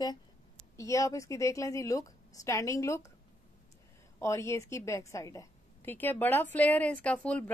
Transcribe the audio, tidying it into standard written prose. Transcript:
है। ये आप इसकी देख लें जी look, standing look, और ये इसकी बैक साइड है, ठीक है। बड़ा फ्लेयर है इसका, फुल।